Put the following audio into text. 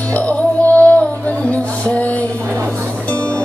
Or warm in the face.